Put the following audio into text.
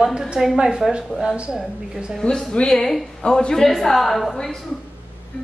Want to change my first answer because I Who's 3A? Oh, you. Cæsar og Frisen.